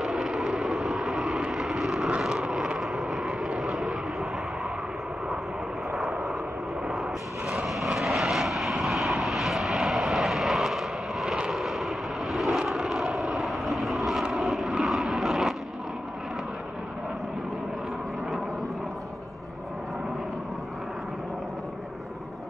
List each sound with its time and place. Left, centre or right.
0.0 s vehicle: centre
2.0 s vehicle: centre
3.3 s vehicle: centre
3.6 s vehicle: centre
5.9 s vehicle: centre